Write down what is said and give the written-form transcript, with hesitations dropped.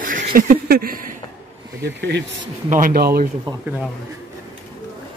I get paid $9 a fucking hour.